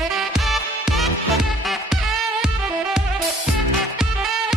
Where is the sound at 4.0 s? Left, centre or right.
Centre.